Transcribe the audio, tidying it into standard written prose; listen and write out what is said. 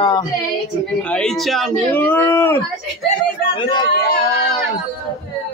Aí, tia Lu!